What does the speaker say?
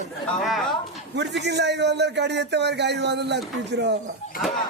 కుర్చీ కింద 500 కడి చేస్తే వారికి 500 తక్కువ ఇచ్చినావు.